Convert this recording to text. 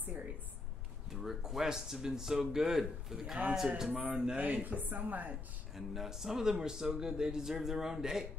Series. The requests have been so good for the concert tomorrow night. Thank you so much. And some of them were so good they deserve their own day.